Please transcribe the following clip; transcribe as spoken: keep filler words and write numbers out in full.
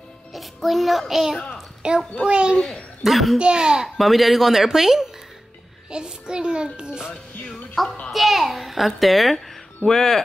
It's going to air airplane up there. Mommy, Daddy go on the airplane? It's going to up there. Up there? Where?